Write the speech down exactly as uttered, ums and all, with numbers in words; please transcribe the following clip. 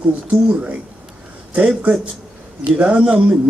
Kultūrai. Taip, kad gyvenam.